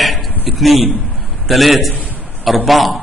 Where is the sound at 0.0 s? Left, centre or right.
Centre.